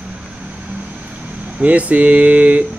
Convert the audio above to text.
Misi.